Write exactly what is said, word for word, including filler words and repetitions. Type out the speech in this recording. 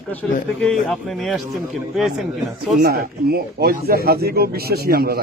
শরীফ থেকেই আপনি নিয়ে আসছেন কিনা, পেয়েছেন কিনা? না, ওই যে হাজিগো বিশ্বাসী আমরা।